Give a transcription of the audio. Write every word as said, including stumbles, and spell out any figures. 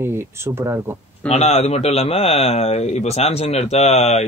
சூப்பராக இருக்கும். ஆனா அது மட்டும் இல்லாம இப்போ சாம்சங் எடுத்தா.